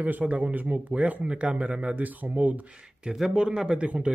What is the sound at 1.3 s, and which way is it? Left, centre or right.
Speech, right.